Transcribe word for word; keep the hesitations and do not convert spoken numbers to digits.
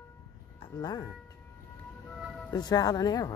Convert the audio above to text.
I've learned. The trial and error.